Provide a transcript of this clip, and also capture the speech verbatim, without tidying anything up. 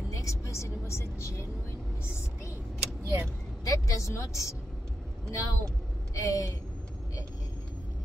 Next person, it was a genuine mistake. Yeah. That does not now uh, uh,